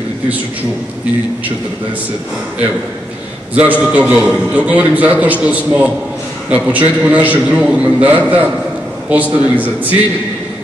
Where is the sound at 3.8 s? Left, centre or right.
Centre.